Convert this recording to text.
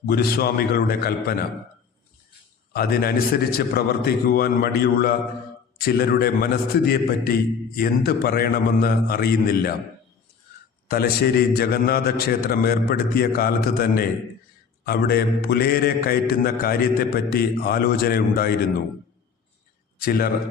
ഗുരുസ്വാമികളുടെ കൽപ്പന. അതിനനുസരിച്ച് പ്രവർത്തിക്കുവാൻ മടിയുള്ള ചിലരുടെ മനസ്ഥിതിയെപ്പറ്റി എന്ത് പറയണമെന്ന് അറിയുന്നില്ല. തലശ്ശേരി ജഗന്നാഥ ക്ഷേത്രം ഏർപ്പെടുത്തിയ കാലത്ത് തന്നെ അവിടെ പുലയരെ കയറ്റുന്ന കാര്യത്തെപ്പറ്റി ആലോചനയുണ്ടായിരുന്നു. ചിലർ